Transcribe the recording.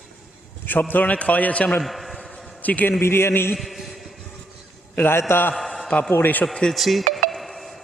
সব ধরনের খাওয়াই আছে। আমরা চিকেন বিরিয়ানি, রায়তা, পাঁপড় এসব খেয়েছি।